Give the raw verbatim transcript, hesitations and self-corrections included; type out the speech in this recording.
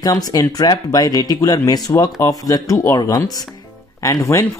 Becomes entrapped by reticular meshwork of the two organs, and when